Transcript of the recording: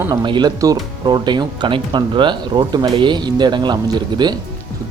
நம்ம இலத்தூர் ரோட்டையும் கனெக்ட் பண்ணுற ரோட்டு மேலேயே இந்த இடங்கள் அமைஞ்சிருக்குது. சுற்றி.